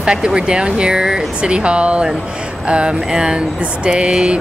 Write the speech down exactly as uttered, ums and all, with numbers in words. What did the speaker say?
The fact that we're down here at City Hall and um, and this day.